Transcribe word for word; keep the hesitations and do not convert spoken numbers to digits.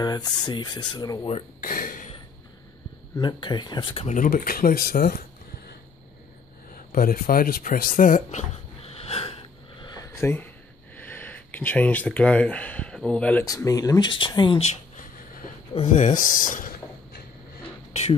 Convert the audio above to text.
Let's see if this is gonna work. Okay, I have to come a little bit closer. But if I just press that, see, you can change the glow. Oh, that looks mean. Let me just change this to